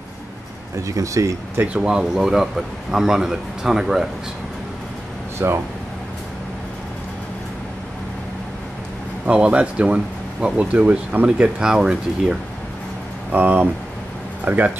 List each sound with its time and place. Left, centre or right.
0.7 s speech: right
1.7 s a man's voice: centre
5.4 s speech: right
9.2 s a man's voice: centre
13.3 s speech: right